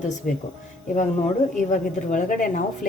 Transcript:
ಕುದಿಸ್ಬೇಕು. ಇವಾಗ ನೋಡು, ಇವಾಗ ಇದ್ರ ಒಳಗಡೆ ನಾವು.